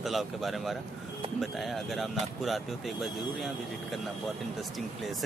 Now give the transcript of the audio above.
तालाब के बारे में बताया। अगर आप नागपुर आते हो तो एक बार ज़रूर यहाँ विजिट करना, बहुत इंटरेस्टिंग प्लेस है।